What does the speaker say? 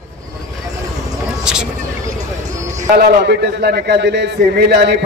Lobby टेस्टला निकाल दिले सेमीला आणि.